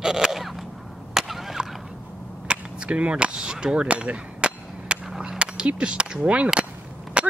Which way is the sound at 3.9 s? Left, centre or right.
Right.